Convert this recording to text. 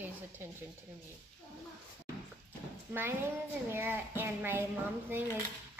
Pays attention to me. My name is Amira and my mom's name is